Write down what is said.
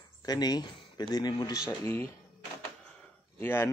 Kani, pwede nimo di siya i-ano.